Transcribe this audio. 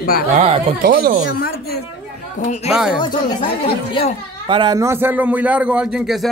Va. Ah, con todo. El día martes, con Vaya. Esos 8 que salgan, yo. Para no hacerlo muy largo, alguien que sea.